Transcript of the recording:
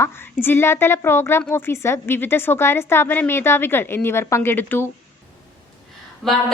ജില്ലാതല programme officer, വിവിധ സ്വകാര്യ സ്ഥാപന മേധാവികൾ എന്നിവർ പങ്കെടുത്തു. വാർത്ത.